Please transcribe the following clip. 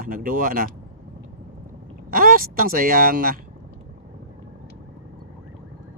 Nagduwa na. Astang sayang ah.